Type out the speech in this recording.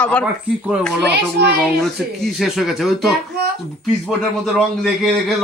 আবার কি করে বলো, অতগুলো রং রয়েছে, কি শেষ হয়ে গেছে? ওই তো পিচ বোর্ডের মধ্যে রং রেখে রেখে।